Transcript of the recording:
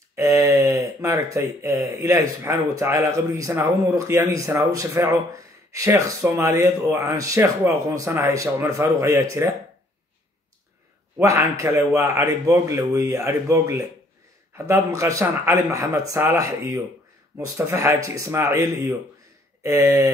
Maaragtay, Ilaahay subxaanahu watacaala qabrigiisana ha u nuuro, qiyaamihiisana ha u shafeeco. Sheekh Soomaaliyeed oo aan sheekh u aqoonsanahay, Sheekh Cumar Faaruuq ayaa jira. Waxaan kale waa Aribogle weeye, Aribogle. Haddaad maqashaan Cali Maxamed Saalax iyo Mustafa Xaaji Ismaaciil iyo.